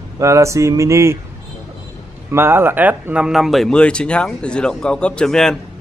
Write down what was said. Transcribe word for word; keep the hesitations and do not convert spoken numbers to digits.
Galaxy Mini, mã là S năm năm bảy mươi chính hãng từ di động cao cấp chấm vn.